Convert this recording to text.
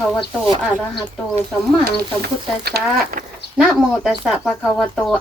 คะวะโต อะระหะโต สัมมาสัมพุทธัสสะ นะโมตัสสะ ภะคะวะโต